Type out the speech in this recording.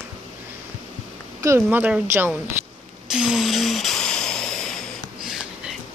Good Mother Jones.